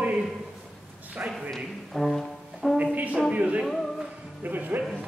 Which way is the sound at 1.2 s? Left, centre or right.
Right.